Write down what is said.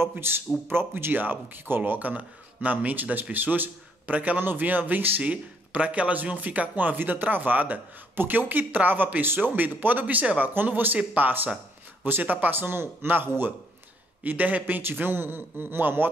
O próprio diabo que coloca na mente das pessoas para que ela não venha vencer, para que elas venham ficar com a vida travada. Porque o que trava a pessoa é o medo. Pode observar, quando você passa, você está passando na rua e de repente vem uma moto.